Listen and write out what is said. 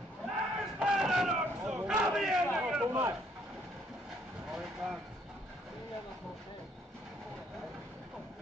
Där spärrar också! Kom igen nu grabbar!